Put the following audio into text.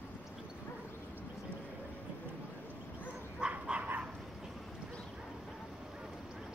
(no speech)